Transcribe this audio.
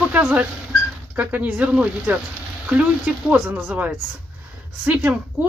Показать, как они зерно едят. Клюйте козы называется. Сыпем.